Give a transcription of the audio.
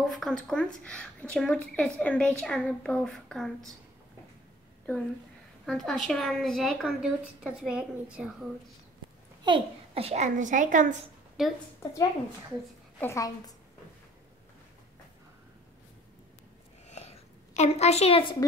Bovenkant komt, want je moet het een beetje aan de bovenkant doen. Want als je aan de zijkant doet, dat werkt niet zo goed. Hey, als je aan de zijkant doet, dat werkt niet zo goed. Dat rijmt. En als je het